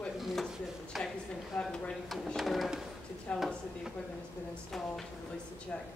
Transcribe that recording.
Equipment is that the check has been cut. We're waiting for the sheriff to tell us that the equipment has been installed to release the check.